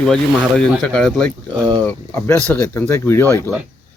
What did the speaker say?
शिवाजी महाराजांच्या काळातला एक अभ्यासक आहे, त्यांचा एक व्हिडिओ ऐकला.